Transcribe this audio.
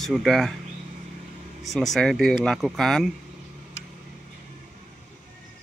Sudah selesai dilakukan.